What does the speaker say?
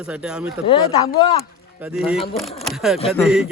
साठी आम्ही तत्पर. थांबवा. कधीही कधीही.